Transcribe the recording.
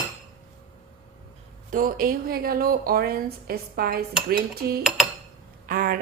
তো এই হয়ে গেল orange spice green tea. আর